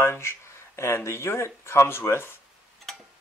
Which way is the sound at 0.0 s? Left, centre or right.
Left.